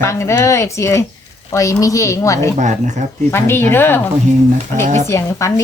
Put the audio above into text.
ปังเด้อ FC เอ้ยปล่อยมีเฮอีกงวดนี้ 100 บาทนะครับ ที่ ฝันดีอยู่เด้อ พ่อเฮงนะครับ เด็กไปเสียงฝัน